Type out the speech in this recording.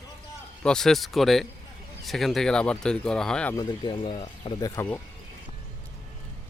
Process করে সেখান থেকে রাবার তৈরি করা হয়। আপনাদেরকে আমরা আরও দেখাবো।